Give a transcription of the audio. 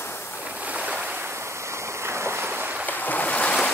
(no speech)